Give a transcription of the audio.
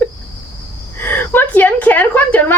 มาเขียนแขนคนจนว่า